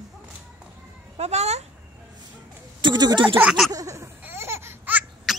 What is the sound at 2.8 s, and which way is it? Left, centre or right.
Speech, right.